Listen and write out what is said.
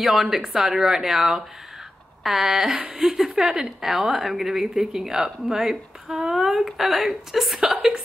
Beyond excited right now. In about an hour, I'm gonna be picking up my pug and I'm just so